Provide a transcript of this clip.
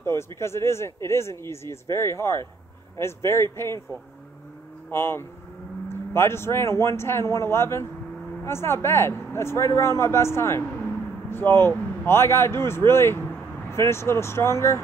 Though, is because it isn't easy. It's very hard and it's very painful. But I just ran a 1:10, 1:11. That's not bad. That's right around my best time. So all I got to do is really finish a little stronger.